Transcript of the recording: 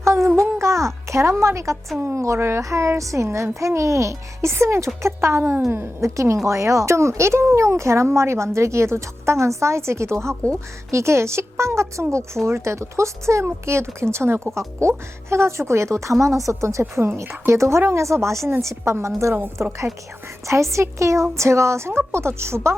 뭔가 계란말이 같은 거를 할 수 있는 팬이 있으면 좋겠다 하는 느낌인 거예요. 좀 1인용 계란말이 만들기에도 적당한 사이즈이기도 하고 이게 식빵 같은 거 구울 때도 토스트 해 먹기에도 괜찮을 것 같고 해가지고 얘도 담아놨었던 제품입니다. 얘도 활용해서 맛있는 집밥 만들어 먹도록 할게요. 잘 쓸게요. 제가 생각보다 주방